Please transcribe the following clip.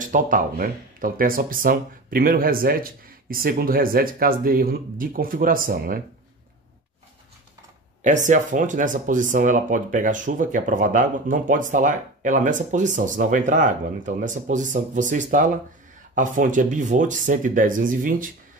Total, né? Então tem essa opção, primeiro reset e segundo reset, caso dê erro de configuração, né? Essa é a fonte, nessa posição ela pode pegar chuva, que é a prova d'água, não pode instalar ela nessa posição, senão vai entrar água, né? Então nessa posição que você instala, a fonte é bivolt 110 220.